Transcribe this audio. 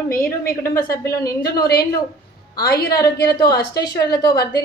మీరు మీ కుటుంబ సభ్యులు నిండు నూరేళ్లు ఆయురారోగ్యాలతో అష్టైశ్వర్యాలతో.